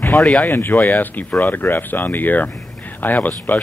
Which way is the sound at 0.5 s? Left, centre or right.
Left.